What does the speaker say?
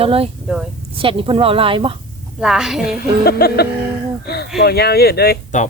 ยวเลย โดย แชทนี่เพิ่นเว้าหลายบ่ หลาย บ่ยาวยืดเลย ตอบ